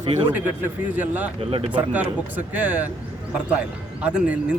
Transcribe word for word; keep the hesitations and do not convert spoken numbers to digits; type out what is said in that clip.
ಕೋಟಿಗಟ್ಟಲೆ ಫೀಸ್ ಎಲ್ಲ ಸರ್ಕಾರ ಬೊಕ್ಸಕ್ಕೆ ಬರ್ತಾ ಇಲ್ಲ. ಅದನ್ನ.